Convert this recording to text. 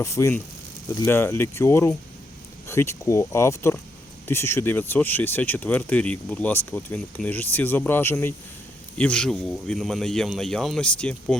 Графин для лікеру Хитько, автор, 1964 рік. Будь ласка, от він в книжечці зображений і вживу. Він у мене є в наявності.